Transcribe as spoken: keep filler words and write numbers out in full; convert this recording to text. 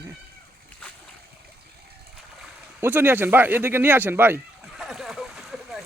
উঁচু নিয়ে আসেন ভাই, এদিকে নিয়ে আসেন ভাই।